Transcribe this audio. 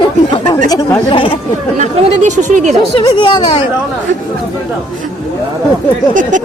নাকের মধ্যে দিয়ে সুসুরি দিয়ে দাও। সুসুরি দেওয়া যায়।